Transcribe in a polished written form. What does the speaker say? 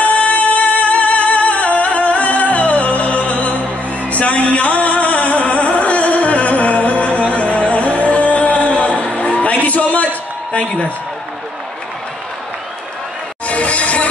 Saiyan. Thank you so much. Thank you guys.